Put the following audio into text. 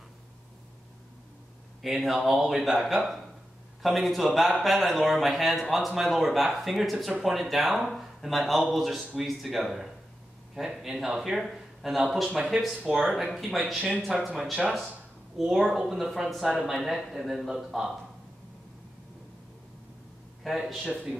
Inhale all the way back up. Coming into a back bend, I lower my hands onto my lower back. Fingertips are pointed down and my elbows are squeezed together. Okay, inhale here. And I'll push my hips forward. I can keep my chin tucked to my chest or open the front side of my neck and then look up. Okay, shifting.